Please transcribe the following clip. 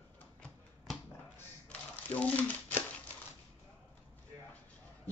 Max Domi.